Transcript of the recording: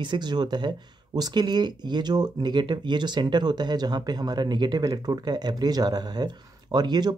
जो होता है उसके लिए ये जो सेंटर होता है जहाँ पे हमारा नेगेटिव इलेक्ट्रोड का एवरेज आ रहा है, और ये जो